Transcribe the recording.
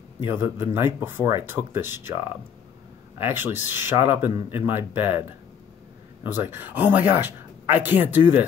You know, the night before I took this job, I actually shot up in my bed. I was like, oh my gosh, I can't do this.